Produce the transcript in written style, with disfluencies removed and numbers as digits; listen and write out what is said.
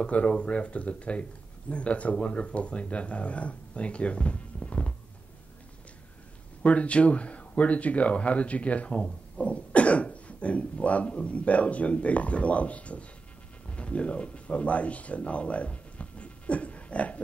Look it over after the tape. Yeah. That's a wonderful thing to have. Yeah. Thank you. Where did you go? How did you get home? Oh, in Belgium, they lost us, you know, for rice and all that. After